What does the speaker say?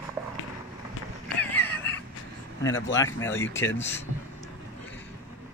I'm gonna blackmail you kids.